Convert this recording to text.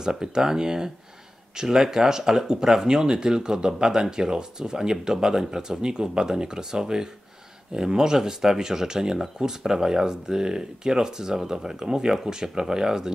Zapytanie, czy lekarz, ale uprawniony tylko do badań kierowców, a nie do badań pracowników, badań okresowych, może wystawić orzeczenie na kurs prawa jazdy kierowcy zawodowego. Mówię o kursie prawa jazdy.